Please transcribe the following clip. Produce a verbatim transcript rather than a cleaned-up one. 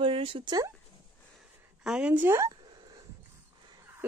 गरेर सुत्छन्। आकाङ्क्षा।